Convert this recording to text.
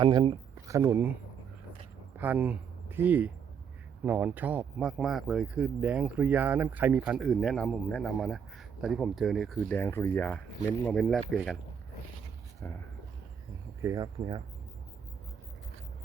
พันธุ์ขนุน พันธุ์ที่ หนอนชอบมาก ๆ เลยคือแดงสุริยานั่นใครมีพันธุ์อื่นแนะนำผมแนะนำมานะแต่ที่ผมเจอเนี่ยคือแดงสุริยาเม้นมาเม้นแลกเปลี่ยนกัน โอเคครับนี่ครับ